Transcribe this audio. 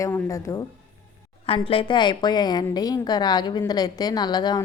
ఉండదు. అంట్లయితే అయిపోయాయండి. ఇంకా రాగి బిందెలు అయితే నల్లగా.